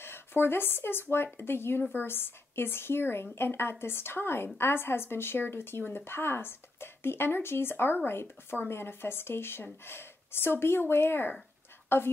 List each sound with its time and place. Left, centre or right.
0.0 s a woman's voice: left